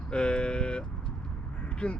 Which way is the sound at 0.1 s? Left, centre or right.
Left.